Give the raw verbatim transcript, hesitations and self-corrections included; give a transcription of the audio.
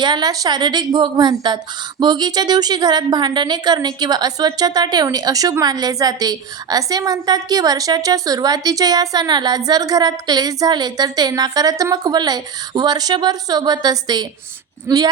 याला शारीरिक भोग म्हणतात. भोगीच्या दिवशी घरात भांडणे करणे किंवा अस्वच्छता ठेवणे अशुभ मानले जाते. असे म्हणतात की वर्षाच्या सुरुवातीच्या या सणाला जर घरात क्लेश झाले तर ते नकारात्मक वलय वर्षभर सोबत असते. या.